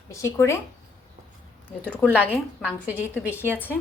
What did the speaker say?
বেশি করে, যতটুকু লাগে, মাংস যেহেতু বেশি আছে।